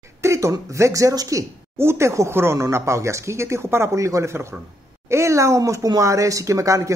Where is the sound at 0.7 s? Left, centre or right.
Right.